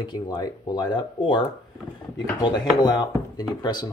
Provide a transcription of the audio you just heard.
Blinking light will light up, or you can pull the handle out and you press and